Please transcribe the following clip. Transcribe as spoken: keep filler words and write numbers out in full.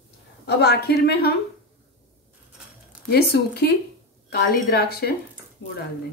अब आखिर में हम ये सूखी काली द्राक्ष है वो डाल देंगे।